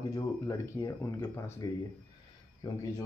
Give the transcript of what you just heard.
की जो लड़की है उनके पास गई है, क्योंकि जो।